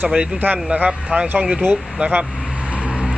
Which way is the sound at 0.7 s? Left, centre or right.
Right.